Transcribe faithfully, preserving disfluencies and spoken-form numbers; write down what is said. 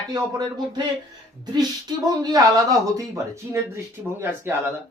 একে অপরের মধ্যে দৃষ্টিভঙ্গি আলাদা হতেই পারে। চীনের দৃষ্টিভঙ্গি আজকে আলাদা।